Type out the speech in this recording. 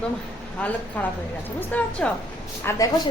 একদম হালত খারাপ হয়ে গেছে, বুঝতে পারছো? আর দেখো।